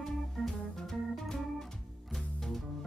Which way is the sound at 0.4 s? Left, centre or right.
Centre.